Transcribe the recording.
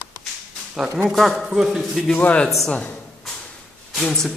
Так, ну как профиль прибивается? В принципе,